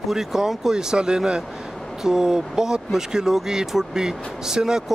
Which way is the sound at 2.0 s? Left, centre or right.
Centre.